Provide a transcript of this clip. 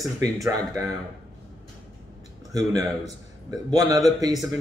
Has been dragged out. Who knows? One other piece of